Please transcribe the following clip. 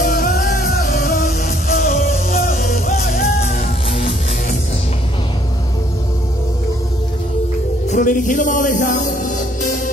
Voordat ik helemaal wegga.